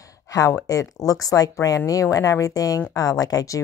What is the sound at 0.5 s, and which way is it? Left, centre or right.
Speech, left.